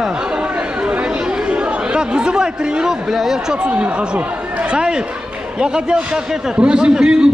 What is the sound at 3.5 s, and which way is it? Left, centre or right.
A man's voice, right.